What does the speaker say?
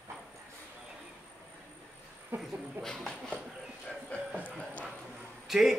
Take